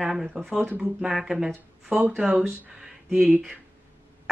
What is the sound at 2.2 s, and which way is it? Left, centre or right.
Speech, right.